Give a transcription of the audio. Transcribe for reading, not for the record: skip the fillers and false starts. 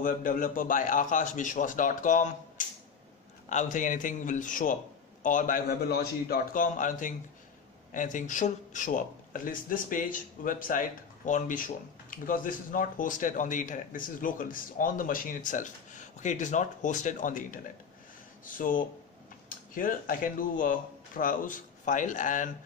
Web developer by akashbiswas.com, I don't think anything will show up. Or by webology.com, I don't think anything should show up. At least this page, website won't be shown because this is not hosted on the internet. This is local. This is on the machine itself. Okay, it is not hosted on the internet. So here I can do a browse file and